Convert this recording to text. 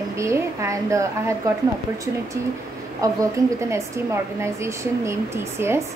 MBA and I had got an opportunity of working with an esteemed organization named TCS.